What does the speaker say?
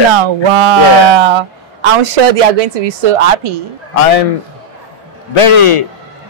Now, wow. I'm sure they are going to be so happy. I'm very